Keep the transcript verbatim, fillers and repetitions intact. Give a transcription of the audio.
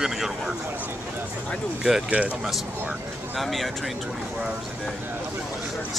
Gonna go to work. Good, good. I'm messing with work. Not me, I train twenty-four hours a day.